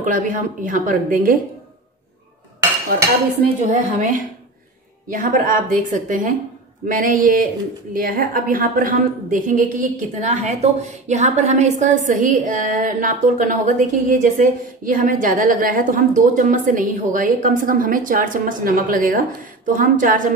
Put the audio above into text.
टुकड़ा भी हम यहाँ पर रख देंगे। और अब इसमें जो है हमें यहाँ पर आप देख सकते हैं मैंने ये लिया है। अब यहाँ पर हम देखेंगे कि ये कितना है, तो यहाँ पर हमें इसका सही नापतोल करना होगा। देखिए ये जैसे ये हमें ज़्यादा लग रहा है तो हम 2 चम्मच से नहीं होगा, ये कम से कम हमें 4 चम्मच नमक लगेगा। तो हम 4 चम्मच।